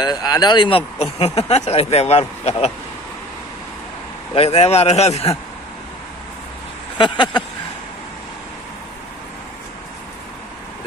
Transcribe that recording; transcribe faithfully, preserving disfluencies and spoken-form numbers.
Ada lima sekali tebar, sekali tebar.